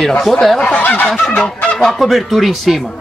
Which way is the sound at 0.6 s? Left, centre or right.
Left.